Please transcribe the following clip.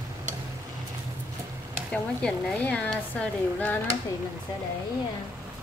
Trong quá trình để sơ đều lên thì mình sẽ để.